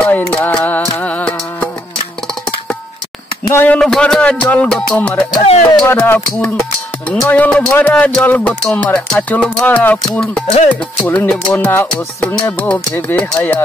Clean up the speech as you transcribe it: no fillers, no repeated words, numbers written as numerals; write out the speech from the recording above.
হয় না। নয়ন ভরা জল গো তোমার আঁচল ভরা ফুল, নয়ন ভরা জল গো তোমার আঁচল ভরা ফুল, ফুল নেব না অশ্রু নেব ভেবে হায়া।